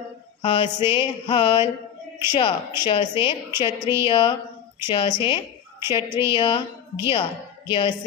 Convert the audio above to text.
ह से हल। क्ष, क्ष से क्षत्रिय, क्ष से क्षत्रिय। ज्ञ, ज्ञ।